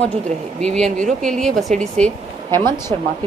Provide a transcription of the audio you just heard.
मौजूद रहे। BVN bureau के लिए बसेड़ी से हेमंत शर्मा की।